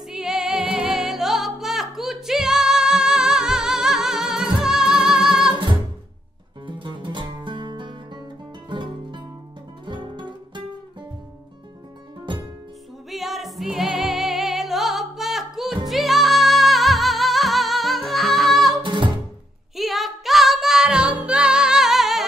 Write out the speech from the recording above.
Cielo pa' escuchar. Subí al cielo pa' escuchar y a camarón.